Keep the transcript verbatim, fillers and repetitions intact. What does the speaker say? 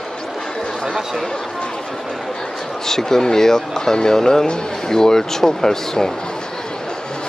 지금 예약하면은 유월 초 발송.